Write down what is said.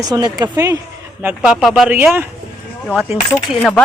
Sunet Cafe, nagpapabarya yung ating suki na ba.